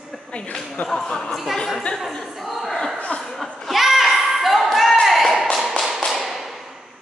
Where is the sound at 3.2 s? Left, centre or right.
Centre.